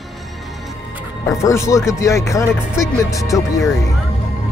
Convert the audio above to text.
Our first look at the iconic Figment topiary.